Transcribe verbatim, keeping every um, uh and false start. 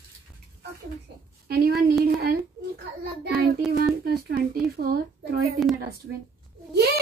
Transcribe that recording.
Okay, Anyone need help? ninety-one plus twenty-four. Throw it in the dustbin. Yeah.